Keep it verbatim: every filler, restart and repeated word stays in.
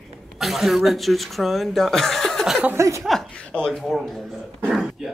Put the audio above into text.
Mister Richards crying down. Oh my god. I looked horrible in that. Yeah.